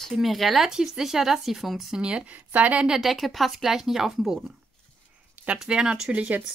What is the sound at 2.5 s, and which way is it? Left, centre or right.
Speech, right.